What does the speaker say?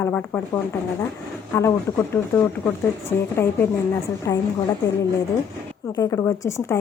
అలవాటు పడిపోయి ఉంటాం కదా. అలా ఉట్టు కొట్టుతూ ఉట్టు కొడుతూ చీకటి అయిపోయిందండి, అసలు టైం కూడా తెలియలేదు. ఇంకా ఇక్కడికి వచ్చేసి.